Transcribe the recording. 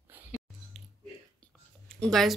Guys.